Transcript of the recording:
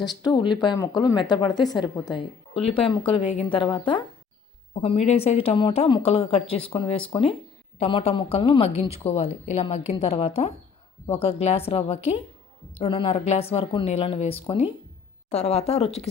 Just ఉల్లిపాయ ముక్కలు మెత్తపడితే సరిపోతాయి. ఉల్లిపాయ ముక్కలు వేగిన తర్వాత ఒక medium size tomato ముక్కలుగా కట్ చేసుకొని వేసుకొని టమోటా ముక్కలను మగ్గించుకోవాలి. ఇలా మగ్గిన తర్వాత ఒక గ్లాస్ రవ్వకి 2.5 గ్లాస్ వరకు నీళ్ళను వేసుకొని తర్వాత రుచికి.